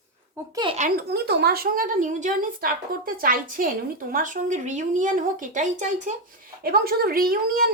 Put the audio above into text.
ওকে, and উনি তোমার সঙ্গে একটা new journey start করতে চাইছেন। উনি তোমার সঙ্গে রিইউনিয়ন হোক এটাই চাইছে, এবং শুধু রিইউনিয়ন।